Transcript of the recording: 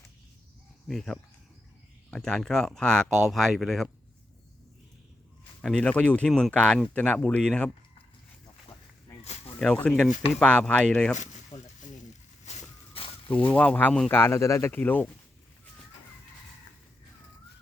นี่ครับ อาจารย์ก็ผ่ากอไผ่ไปเลยครับ อันนี้เราก็อยู่ที่เมืองกาญจนบุรีนะครับ เราขึ้นกันที่ป่าไผ่เลยครับ ดูว่าพระเมืองกาญเราจะได้สักกี่โลก